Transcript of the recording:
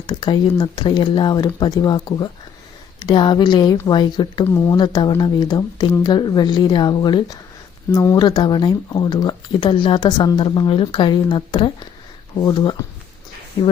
കഴിയുന്നത്ര എല്ലാവരും പതിവാക്കുക. രാവിലെയും വൈകിട്ടും 3 തവണ വീതവും തിങ്കൾ വെള്ളി രാവുകളിൽ 100 തവണയും ഓതുക. ഇതല്ലാത്ത സന്ദർഭങ്ങളിൽ കഴിയുന്നത്ര ഓതുക.